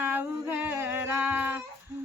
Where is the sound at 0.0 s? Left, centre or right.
Right.